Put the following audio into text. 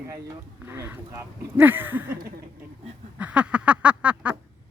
ใครอยู่ดูไงผู้ครับ